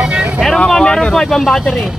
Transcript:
Meron po ibang battery.